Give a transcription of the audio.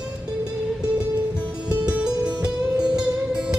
(no speech)